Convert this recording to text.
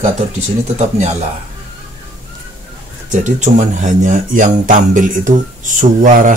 Indikator di sini tetap nyala. Jadi cuman hanya yang tampil itu suara.